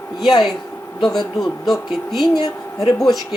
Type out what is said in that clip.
Я їх доведу до кипіння, грибочки.